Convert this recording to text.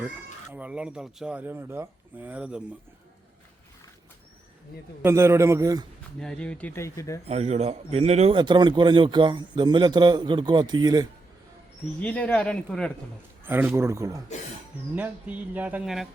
ആ വെള്ളമാണ് തിളച്ച അരിയാണ് ഇടുക, നേരെ ദമ്മ്. എന്താ പരിപാടി നമുക്ക്? ഇനി അരി ഊറ്റിയിട്ട് അയക്കിട്ട്. ആക്കി ഇടുക. പിന്നെ ഒരു എത്ര മണിക്കൂർ കഴിഞ്ഞ് വെക്കുക? ദമ്മിൽ എത്ര എടുക്കുക തീയിൽ? തീയിലൊരു അരമണിക്കൂർ എടുക്കുള്ളൂ. അരമണിക്കൂർ എടുക്കുള്ളൂ. പിന്നെ തീ ഇല്ലാതെ ഇങ്ങനെ.